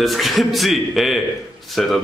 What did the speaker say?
Deskripsi. Setup.